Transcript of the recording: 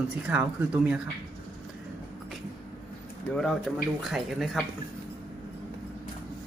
สีขาวคือตัวเมียครับ โอเค เดี๋ยวเราจะมาดูไข่กันเลยครับ